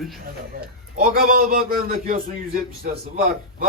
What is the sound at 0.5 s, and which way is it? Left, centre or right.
A man's voice, right.